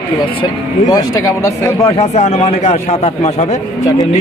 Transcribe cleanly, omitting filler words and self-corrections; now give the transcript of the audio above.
কি পাচ্ছেন? বয়সটা কেমন আছে? বয়স আছে আনুমানিক আর 7-8 মাস হবে। চারটা।